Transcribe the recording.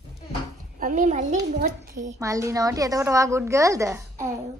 මම්මි මල්ලි නෝටි. මල්ලි නෝටි. එතකොට ඔයා ගුඩ් ගර්ල්ද? ඔව්.